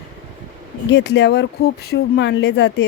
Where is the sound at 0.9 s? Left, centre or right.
Left.